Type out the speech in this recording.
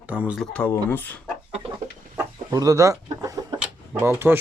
Damızlık tavuğumuz. Burada da baltoş.